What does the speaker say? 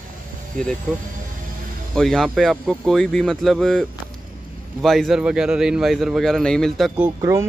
ये देखो। और यहाँ पे आपको कोई भी मतलब वाइज़र वगैरह, रेन वाइज़र वगैरह नहीं मिलता। क्रोम।